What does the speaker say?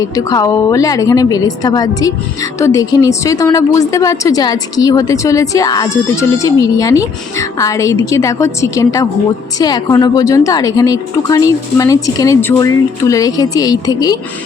একটু খাওয়াবো বলে। আর এখানে বেরেস্তা ভাজছি। তো দেখে নিশ্চয়ই তোমরা বুঝতে পারছো যে আজ কি হতে চলেছে। আজ হতে চলেছে বিরিয়ানি। আর এইদিকে দেখো চিকেনটা হচ্ছে এখনও পর্যন্ত। আর এখানে একটুখানি মানে চিকেনের ঝোল তুলে রেখেছি এই থেকেই।